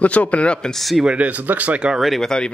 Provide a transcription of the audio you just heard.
Let's open it up and see what it is. It looks like already, without even